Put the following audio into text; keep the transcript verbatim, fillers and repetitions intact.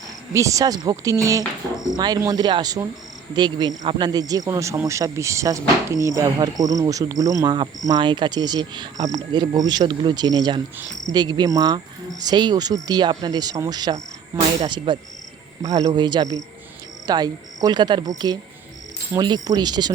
বিশ্বাস ভক্তি নিয়ে মায়ের মন্দিরে আসুন, দেখবেন আপনাদের যে কোনো সমস্যা বিশ্বাস ভক্তি নিয়ে ব্যবহার করুন ওষুধগুলো। মা মায়ের কাছে এসে আপনাদের ভবিষ্যৎগুলো জেনে যান, দেখবে মা সেই ওষুধ দিয়ে আপনাদের সমস্যা মায়ের আশীর্বাদ ভালো হয়ে যাবে। তাই কলকাতার বুকে মল্লিকপুর স্টেশন।